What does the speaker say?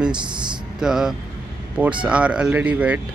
Means the pots are already wet.